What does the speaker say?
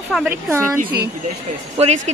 Fabricante. 120, 10 peças. Por isso que